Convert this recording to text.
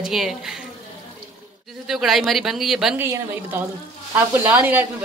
गए हैं। जैसे तो कढ़ाई हमारी बन गई है, बन गई है ना भाई, बता दो आपको ला नहीं रहा।